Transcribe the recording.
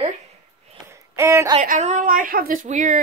And I don't know why I have this weird